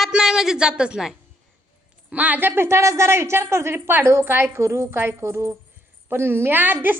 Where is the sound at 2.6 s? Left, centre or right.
Right.